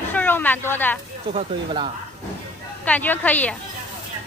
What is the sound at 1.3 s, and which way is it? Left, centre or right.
Speech, centre.